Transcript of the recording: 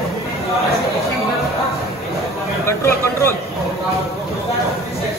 Control, control.